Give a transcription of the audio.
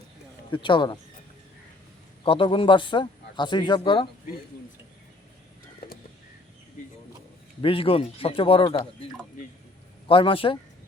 কিচ্ছু হবে না। কত গুণ বাড়ছে হাসি হিসাব করো। 20 গুণ সবচেয়ে বড়টা। কয় মাসে?